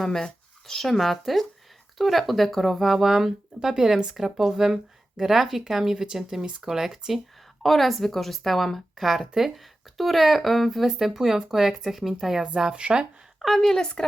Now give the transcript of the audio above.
Mamy trzy maty, które udekorowałam papierem skrapowym, grafikami wyciętymi z kolekcji oraz wykorzystałam karty, które występują w kolekcjach Mintaya zawsze, a wiele